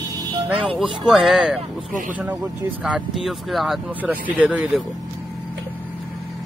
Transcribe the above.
नहीं उसको है, उसको कुछ ना कुछ चीज काटती है उसके हाथ में, उसे रस्सी दे दो। ये देखो।